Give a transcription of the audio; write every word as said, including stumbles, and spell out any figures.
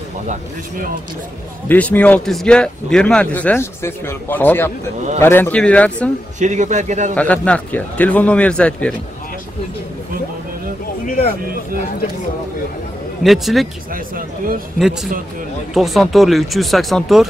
besh ming olti yuzga bermadingiz a? Chiqsangiz ko'rib qolishyapti. Variantga berasizmi? Sherik ko'payib ketadi. Faqat naqdga. Telefon nomeringizni aytib bering. Nechilik? Nechilik? to'qson to'rt uch yuz sakson to'rt.